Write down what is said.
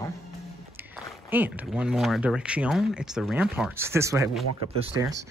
And one more direction, it's the ramparts. This way, we'll walk up those stairs.